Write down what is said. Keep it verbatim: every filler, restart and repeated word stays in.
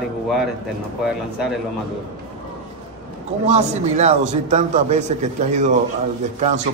Y jugar, este, el no poder lanzar es lo más duro. ¿Cómo has asimilado, si tantas veces que te has ido al descanso?